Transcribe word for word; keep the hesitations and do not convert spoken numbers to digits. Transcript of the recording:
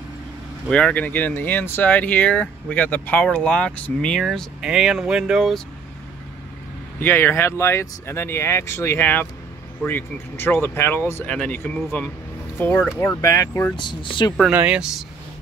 We are gonna get in the inside here. We got the power locks, mirrors, and windows. You got your headlights, and then you actually have where you can control the pedals, and then you can move them forward or backwards. Super nice.